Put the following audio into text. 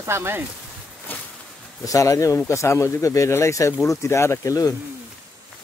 Sama ya. Masalahnya muka sama juga beda lagi, saya bulu tidak ada keluar.